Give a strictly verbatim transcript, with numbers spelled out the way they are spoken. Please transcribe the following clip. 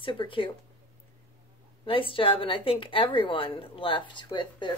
Super cute. Nice job, and I think everyone left with their